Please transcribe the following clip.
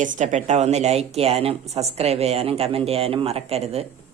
ഇഷ്ടപ്പെട്ട ഒന്ന് ലൈക്ക് ചെയ്യാനും സബ്സ്ക്രൈബ് ചെയ്യാനും കമൻറ്റ് ചെയ്യാനും മറക്കരുത്.